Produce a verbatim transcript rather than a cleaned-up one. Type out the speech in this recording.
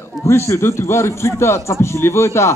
Whistle tu tu va reflect ta chap hiliva ta.